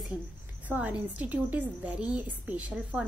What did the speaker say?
So our institute is very special for